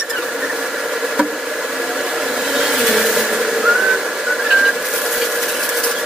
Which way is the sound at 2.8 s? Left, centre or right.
Centre.